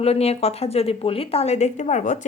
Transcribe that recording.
নিয়ে কথা যদি বলি তাহলে দেখতে পারবো।